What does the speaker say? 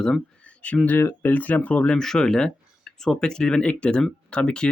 Şimdi belirtilen problem şöyle. Sohbet kilidi ben ekledim. Tabii ki.